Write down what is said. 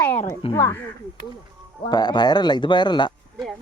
പയറ്. പയറല്ല, ഇത് പയറല്ല.